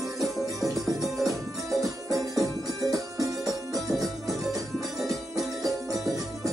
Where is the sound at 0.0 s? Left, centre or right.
Centre.